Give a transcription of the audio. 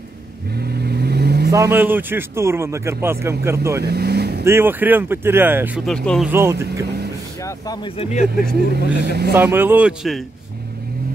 Самый лучший штурман на Карпатском кордоне. Ты его хрен потеряешь, потому что он желтеньком. Я самый заметный штурман на Карпатском. Самый лучший.